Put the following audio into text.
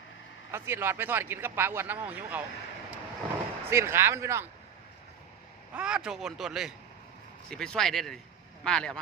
เอาซีนหลอดไปทอดกินกับปลาอ้วนน้ำห้องหิวเขา ซีนขามันพี่น้อง อ้าโถโอนตรวจเลย สิไปช่วยได้เลยมาแล้วมา